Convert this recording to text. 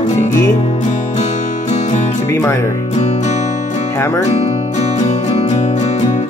To E to B minor. Hammer.